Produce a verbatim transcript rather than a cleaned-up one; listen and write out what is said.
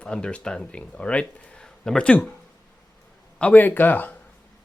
Understanding. Alright? Number two, aware ka.